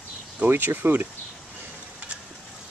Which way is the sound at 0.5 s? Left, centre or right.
Right.